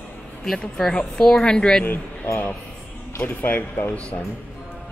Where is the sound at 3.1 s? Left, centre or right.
Left.